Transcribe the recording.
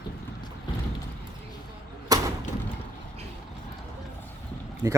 นี่คร